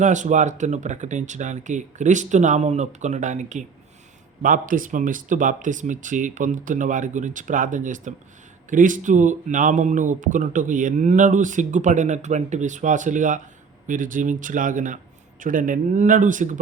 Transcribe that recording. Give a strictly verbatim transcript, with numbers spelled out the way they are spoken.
సువార్తను ప్రకటించడానికి, క్రీస్తు నామం ఒప్పుకొనడానికి బాప్తిస్మం ఇస్తూ బాప్తిస్మం ఇచ్చి పొందుతున్న వారి గురించి ప్రార్థన చేస్తాం. క్రీస్తు నామంను ఒప్పుకొనుటకు ఎన్నడూ సిగ్గుపడినటువంటి విశ్వాసులుగా మీరు జీవించలాగిన, చూడండి, ఎన్నడూ సిగ్గుప.